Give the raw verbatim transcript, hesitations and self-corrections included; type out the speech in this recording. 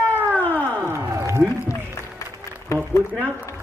ขอบคุณครับ